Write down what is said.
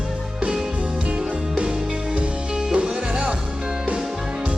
ดูมือหน่อยแล้ว